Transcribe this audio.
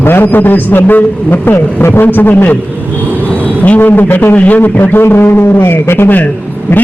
ಭಾರತ ದೇಶದಲ್ಲಿ ಮತ್ತು ಪ್ರಪಂಚದಲ್ಲಿ ಈ ಒಂದು ಘಟನೆ ಏನು, ಪ್ರಜ್ವಲ್ ರೇವಣ್ಣವರ ಘಟನೆ ಇಡೀ.